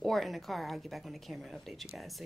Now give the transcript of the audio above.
or in the car, I'll get back on the camera and update you guys. So.